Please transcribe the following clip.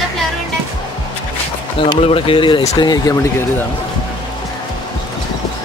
നമ്മളിവിടെ കയറി ഐസ്ക്രീം കഴിക്കാൻ വേണ്ടി കയറിയതാണ്.